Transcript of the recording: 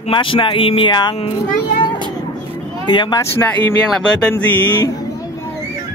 Mashna Imiang. Yang Mashna Imiang là bơ tên gì?